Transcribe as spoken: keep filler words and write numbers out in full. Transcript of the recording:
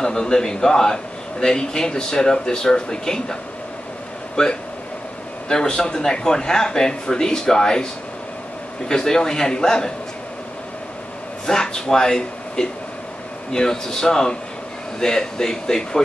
Of the living God, and that he came to set up this earthly kingdom. But there was something that couldn't happen for these guys because they only had eleven. That's why it, you know, to some that they, they push.